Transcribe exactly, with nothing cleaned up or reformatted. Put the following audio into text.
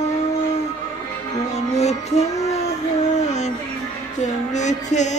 One more time,